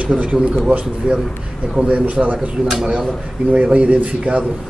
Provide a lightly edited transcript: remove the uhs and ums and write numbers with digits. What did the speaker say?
Coisas que eu nunca gosto de ver é quando é mostrada a cartolina amarela e não é bem identificado.